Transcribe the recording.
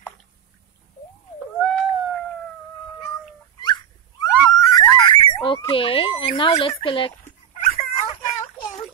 Okay, and now let's collect. Okay.